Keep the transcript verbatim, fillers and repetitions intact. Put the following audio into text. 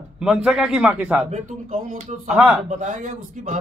मनसका की माँ के साथ। अबे तुम कौन होते हो? हाँ। जब बताया गया उसकी।